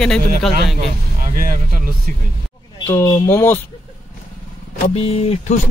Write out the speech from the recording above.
नहीं तो निकल जाएंगे। आगे लस्सी खाई। तो मोमोज अभी ठूस।